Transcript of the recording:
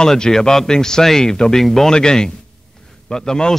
about being saved or being born again. But the most